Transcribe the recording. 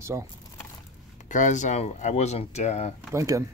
So, because I wasn't thinking.